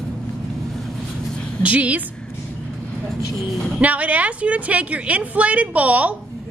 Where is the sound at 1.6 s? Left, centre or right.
Right.